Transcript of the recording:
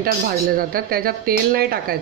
मिनिटात भाजले जातात, त्याच्यात तेल नाही टाकायचं.